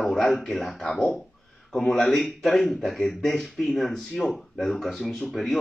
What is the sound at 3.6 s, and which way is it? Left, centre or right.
Speech, centre.